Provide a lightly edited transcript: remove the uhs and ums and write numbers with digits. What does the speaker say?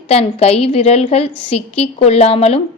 தன் கைவிரல்கள் சிக்கிக் கொள்ளாமலும்.